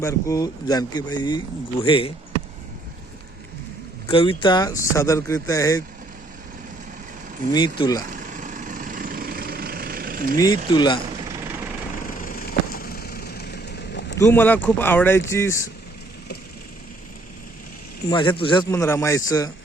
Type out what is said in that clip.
बारकू जानकीबाई गुहे कविता सादर करीत आहेत. मी तुला, मी तुला. तू मला खूप आवडायचीस, माझ्या तुझ्याच मन रमायचं.